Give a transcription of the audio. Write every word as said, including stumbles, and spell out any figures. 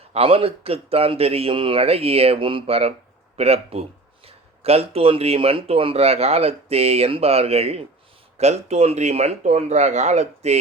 அவனுக்குத்தான் தெரியும் அழகிய உன் பர பிறப்பு. கல் தோன்றி மண் தோன்றா காலத்தே என்பார்கள். கல் தோன்றி மண் தோன்றா காலத்தே.